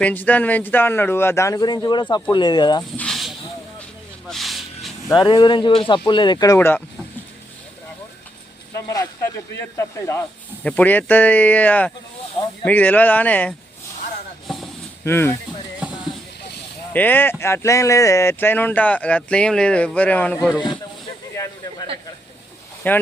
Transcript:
పెంచుతాను పెంచుతా అన్నాడు. దాని గురించి కూడా సపోర్ట్ లేదు కదా. దాని గురించి కూడా సపోర్ట్ లేదు ఎక్కడ కూడా. ఎప్పుడు చేస్తుంది మీకు తెలియదానే? ఏ అట్లేం లేదు, ఎట్లయినా ఉంటా, అట్లేం లేదు, ఎవ్వరేమనుకోరు.